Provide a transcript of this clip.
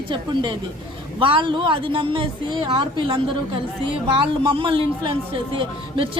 చెప్పుండేది. వాళ్ళు అది నమ్మేసి ఆర్పీలు అందరూ కలిసి వాళ్ళు మమ్మల్ని ఇన్ఫ్లుయెన్స్ చేసి మీరు.